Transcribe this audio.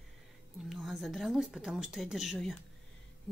Немного задралось, потому что я держу ее.